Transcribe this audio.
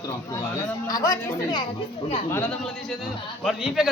అగో తీసుకున్నా. ఆనందంలో తీసేది వాడు వీపే.